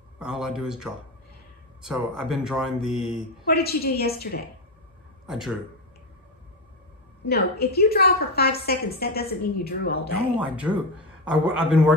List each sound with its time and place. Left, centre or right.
0.2 s speech: centre
3.4 s a woman's voice: left
5.2 s speech: centre
7.2 s a woman's voice: left
10.5 s speech: centre